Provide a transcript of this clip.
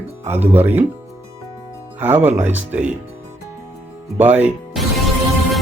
அதுவரையில் have a nice day. Bye.